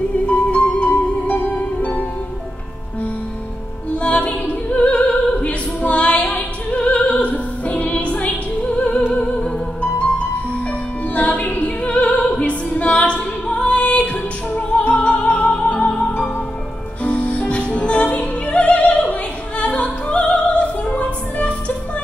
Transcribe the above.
Loving you is why I do the things I do. Loving you is not in my control. But loving you, I have a goal for what's left of my